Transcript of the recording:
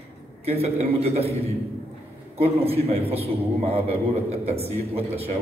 كافة المتدخلين كل فيما يخصه، مع ضرورة التنسيق والتشاور.